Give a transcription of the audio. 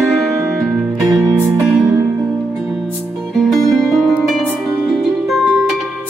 (no speech)